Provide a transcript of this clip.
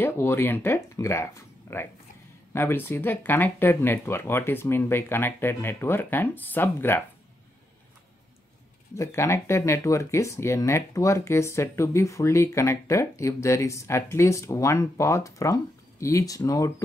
Oriented graph, right? Now we'll see the connected network. What is meant by connected network and subgraph? The connected network is a network is said to be fully connected if there is at least one path from each node to